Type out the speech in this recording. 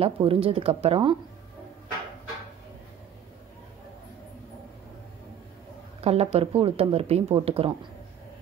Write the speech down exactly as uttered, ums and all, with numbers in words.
பொரிஞ்சதுக்கப்புறம் கடலப்பருப்பு உளுத்தம்பருப்பையும் போட்டுக்கிறோம்.